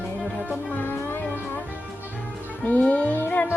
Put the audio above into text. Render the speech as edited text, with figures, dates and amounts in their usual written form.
ในแถวๆต้นไม้นะคะ นี่ท่าน